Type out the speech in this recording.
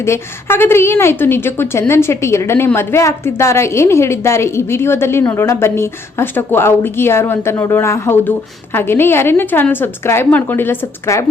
ಇದೆ. ಹಾಗಾದ್ರೆ ಏನಾಯ್ತು? ನಿಜಕ್ಕೂ ಚಂದನ್ ಶೆಟ್ಟಿ ಎರಡನೇ ಮದುವೆ ಆಗ್ತಿದ್ದಾರಾ? ಏನು ಹೇಳಿದ್ದಾರೆ ಈ ವಿಡಿಯೋದಲ್ಲಿ ನೋಡೋಣ ಬನ್ನಿ. ಅಷ್ಟಕ್ಕೂ ಆ ಹುಡುಗಿ ಯಾರು ಅಂತ ನೋಡೋಣ. ಹೌದು, ಹಾಗೇನೆ ಯಾರೇನೇ ಚಾನಲ್ ಸಬ್ಸ್ಕ್ರೈಬ್ ಮಾಡ್ಕೊಂಡಿಲ್ಲ, ಸಬ್ಸ್ಕ್ರೈಬ್.